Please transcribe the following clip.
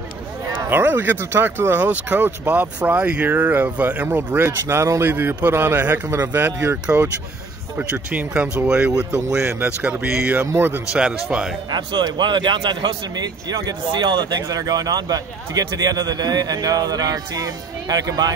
All right, we get to talk to the host coach, Bob Fry here of Emerald Ridge. Not only did you put on a heck of an event here, Coach, but your team comes away with the win. That's got to be more than satisfying. Absolutely. One of the downsides of hosting a meet, you don't get to see all the things that are going on, but to get to the end of the day and know that our team had a combined